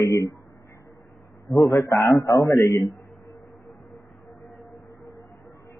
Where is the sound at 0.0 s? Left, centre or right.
Left.